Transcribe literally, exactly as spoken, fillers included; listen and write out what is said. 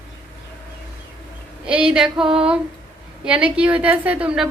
এই দেখো, এখানে কি হইতাছে তোমরা।